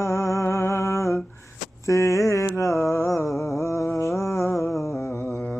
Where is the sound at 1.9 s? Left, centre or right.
Left.